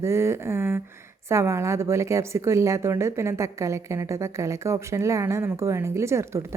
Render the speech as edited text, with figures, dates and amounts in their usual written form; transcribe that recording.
അത് സവാള അതുപോലെ ക്യാപ്സിക്കം ഇല്ലാത്തതുകൊണ്ട് പിന്നെ തക്കാളിയൊക്കെയാണ് കേട്ടോ. തക്കാളിയൊക്കെ ഓപ്ഷനിലാണ്, നമുക്ക് വേണമെങ്കിൽ ചേർത്ത് കൊടുത്താൽ.